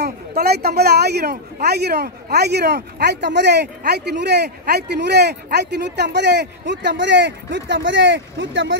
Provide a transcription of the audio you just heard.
950, 1000, 1000, 1000, 1050, 1100, 1100, 1150, 150, 150, 150.